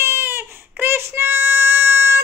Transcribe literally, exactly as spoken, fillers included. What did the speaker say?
Krishna.